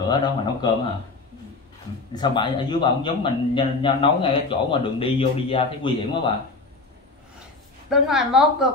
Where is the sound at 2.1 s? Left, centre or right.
Centre.